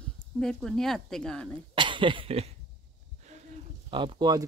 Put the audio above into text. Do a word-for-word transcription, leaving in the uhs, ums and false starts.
मेरे को नहीं आते गाने। आपको आज।